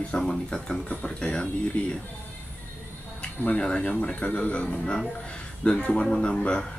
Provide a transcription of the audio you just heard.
Bisa meningkatkan kepercayaan diri ya. Nyatanya mereka gagal menang dan cuma menambah.